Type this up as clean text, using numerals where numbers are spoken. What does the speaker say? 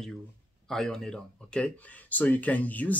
You iron it on, okay? So you can use